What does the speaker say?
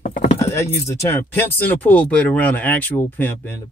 I use the term pimps in the pulpit around an actual pimp in the